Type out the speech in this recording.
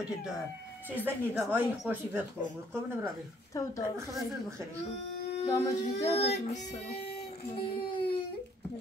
سیزده نیده آی خوشی بد خوبی. خب نبرا. تو دار. خلاص بخری شو. دامجری ده مثلا.